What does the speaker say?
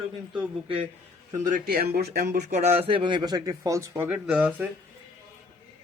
কিন্তু বুকে সুন্দর একটি এমবুশ করা আছে এবং এই পাশে একটি ফলস পকেট দেওয়া আছে।